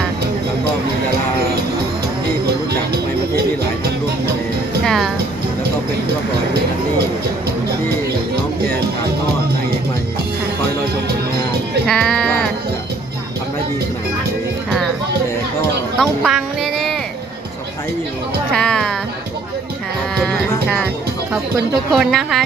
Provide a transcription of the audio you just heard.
แล้วก็มีดาราที่คนรู้จักในประเทศที่หลายท่านร่วมแสดง ค่ะ แล้วก็เป็นที่ว่าปล่อยด้วยอันนี้ที่น้องแกนถ่ายทอดนางเอกใหม่คอยรอชมผลงาน ค่ะ ว่าจะทำได้ดีขนาดไหน ค่ะ แต่ก็ ต้องปังแน่ สะพายอยู่ ๆ ค่ะ ค่ะ ค่ะ ขอบคุณทุกคนนะคะ